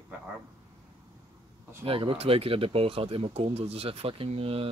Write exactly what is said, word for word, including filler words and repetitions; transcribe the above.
Mijn arm. Dat is gewoon, Ja, ik heb ook twee keer een depot gehad in mijn kont. Dat is echt fucking... eh,